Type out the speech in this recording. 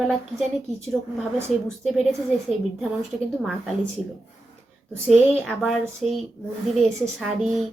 কী জানি কিছু রকমভাবে সে বুঝতে পেরেছে যে সেই বৃদ্ধা মানুষটা কিন্তু মা কালী ছিল। তো সে আবার সেই মন্দিরে এসে শাড়ি।